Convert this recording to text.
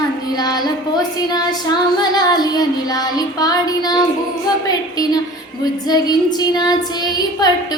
నీలాల పోసిన శ్యామలాలి అని లాలి పాడిన బువ్వ పెట్టిన బుజ్జగించిన చేయి పట్టు.